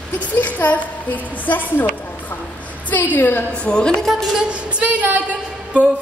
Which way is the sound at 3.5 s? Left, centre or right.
Centre.